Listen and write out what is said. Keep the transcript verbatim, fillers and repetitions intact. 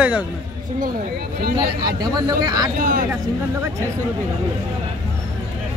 रहेगा उसमें? सिंगल रहेगा। सिंगल डबल लोगे आठ सौ रुपये का, सिंगल लोगे छः सौ रुपये का। बोलो।